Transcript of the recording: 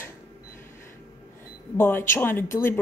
by trying to deliberately.